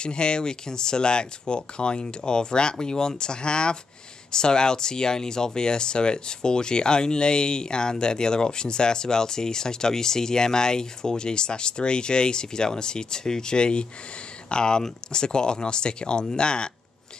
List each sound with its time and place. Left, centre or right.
0.0 s speech: left